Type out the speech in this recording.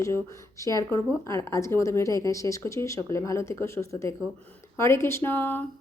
Share করব। আর আজকের মতো ভিডিওটা এখানে শেষ করছি। সকলে ভালো থেকো, সুস্থ থেকো। হরে কৃষ্ণ।